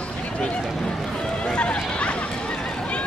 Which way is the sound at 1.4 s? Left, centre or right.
Left.